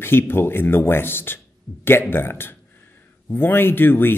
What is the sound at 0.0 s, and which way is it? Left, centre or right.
Speech, left.